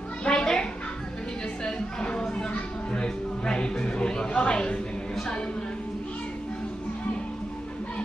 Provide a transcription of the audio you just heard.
Writer? What he just said. Right. Right. You can go back to Okay. writing again. Masyado marami.